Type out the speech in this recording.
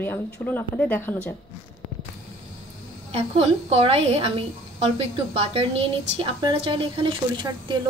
আমি চলুন আপনাদের দেখানো যাক। এখন কড়াইয়ে আমি অল্প একটু বাটার নিয়ে নিচ্ছি। আপনারা চাইলে এখানে সরিষার তেলও।